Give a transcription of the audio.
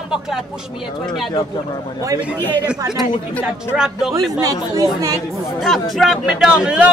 Buckler push me yet when me I do good. But every day they pan night, the people that drag down me Who is next? Who is next? Stop drag me down low.